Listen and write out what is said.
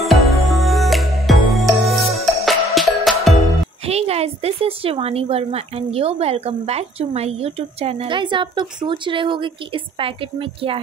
Hey guys, this is Shivani Verma and you welcome back to my YouTube channel. Guys, आप लोग सोच रहे होंगे कि इस पैकेट में क्या।